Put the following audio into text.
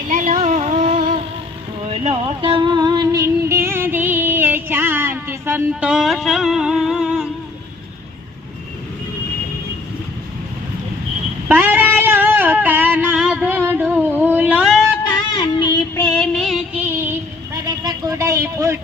భూలోకం నిండినది శాంతి సంతోషం. పరలోకనాథుడు లోకాన్ని ప్రేమించి పరసకుడై.